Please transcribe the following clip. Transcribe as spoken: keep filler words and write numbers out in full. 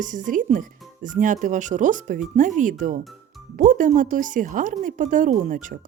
Із рідних зняти вашу розповідь на відео. Буде матусі гарний подаруночок.